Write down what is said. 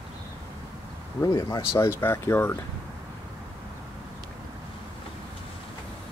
Really a nice sized backyard.